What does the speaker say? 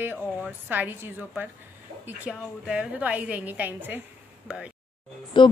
और सारी चीज़ों पर कि क्या होता है। वैसे तो आ ही जाएंगी टाइम से, बट। तो।